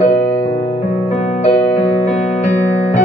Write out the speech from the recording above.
(no speech)